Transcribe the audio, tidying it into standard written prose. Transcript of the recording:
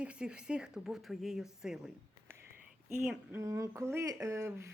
Всіх, всіх, хто був твоєю силою. І коли